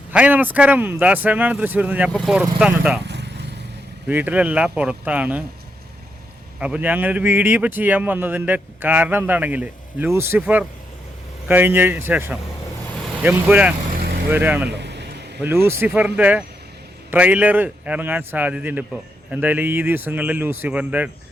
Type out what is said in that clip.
Hi നമസ്കാരം, ദാസേട്ടനാണ് തൃശ്ശൂരിൽ നിന്ന്. ഞാൻ ഇപ്പോൾ പുറത്താണ് കേട്ടോ, വീട്ടിലല്ല പുറത്താണ്. അപ്പോൾ ഞാൻ അങ്ങനെ ഒരു വീഡിയോ ഇപ്പോൾ ചെയ്യാൻ വന്നതിന്റെ കാരണം എന്താണെങ്കിൽ, ലൂസിഫർ കഴിഞ്ഞ ശേഷം എമ്പുരാൻ വരികയാണല്ലോ. അപ്പോൾ ലൂസിഫറിന്റെ ട്രെയിലർ ഇറങ്ങാൻ സാധ്യതയുണ്ട് ഇപ്പോൾ. എന്തായാലും ഈ ദിവസങ്ങളിൽ ലൂസിഫറിന്റെ